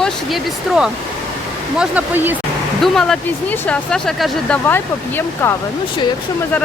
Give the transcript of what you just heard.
Також є бістро. Можна поїсти. Думала пізніше, а Саша каже, давай поп'ємо кави. Ну що, якщо ми зараз.